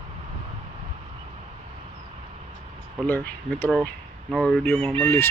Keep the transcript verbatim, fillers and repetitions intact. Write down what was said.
ભલે મિત્રો, નવા વિડીયોમાં મળીશ.